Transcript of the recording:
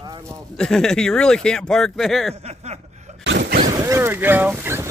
You really can't park there. There we go.